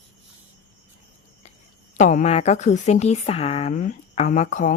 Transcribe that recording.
ต่อมาก็คือเส้นที่3เอามาคล้อง